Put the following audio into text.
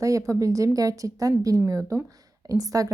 Yapabileceğimi gerçekten bilmiyordum. Instagram.